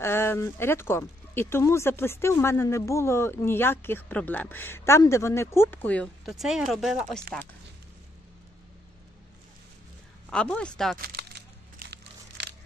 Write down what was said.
рядком. І тому заплести в мене не було ніяких проблем. Там, де вони купкою, то це я робила ось так. Або ось так.